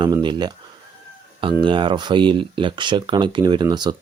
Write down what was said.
അങ്ങ് അറഫയിൽ ലക്ഷക്കണക്കിന് വരുന്ന.